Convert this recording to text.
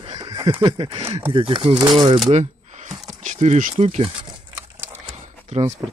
Как их называют, да? 4 штуки. Транспорт.